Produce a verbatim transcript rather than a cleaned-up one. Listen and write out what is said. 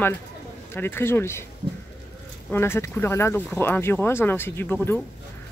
Mal. Elle est très jolie. On a cette couleur là, donc un vieux rose. On a aussi du bordeaux.